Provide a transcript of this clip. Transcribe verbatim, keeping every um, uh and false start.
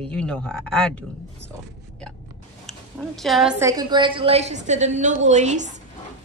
You know how I do. So, yeah. Y'all say congratulations to the newlies.